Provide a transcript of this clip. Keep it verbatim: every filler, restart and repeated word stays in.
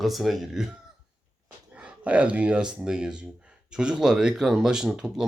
Giriyor. Hayal dünyasında geziyor. Çocuklar ekranın başını toplamak.